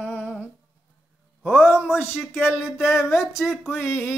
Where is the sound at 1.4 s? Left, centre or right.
Centre.